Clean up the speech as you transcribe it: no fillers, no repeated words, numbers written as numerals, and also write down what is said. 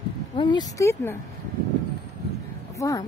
Вам не стыдно? Вам.